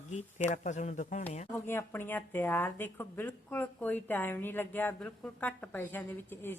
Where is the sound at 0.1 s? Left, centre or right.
Left.